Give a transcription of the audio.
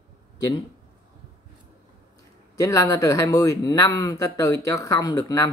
9. 95 ta trừ 20, 5 ta trừ cho 0 được 5.